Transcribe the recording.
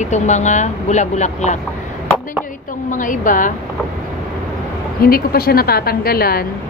Itong mga bula-bulaklak. Tignan nyo itong mga iba, hindi ko pa siya natatanggalan.